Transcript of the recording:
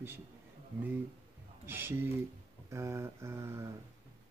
Péché. Mais chez